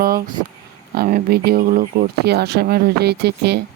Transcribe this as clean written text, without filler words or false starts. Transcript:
আমি ভিডিওগুলো করছি আসামের হোজাই থেকে।